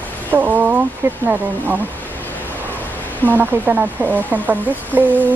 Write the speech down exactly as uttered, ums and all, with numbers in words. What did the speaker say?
Ito oh, cute na rin oh. Mga nakita natin sa S M pan display.